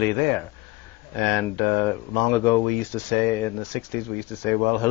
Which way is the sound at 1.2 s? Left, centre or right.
Left.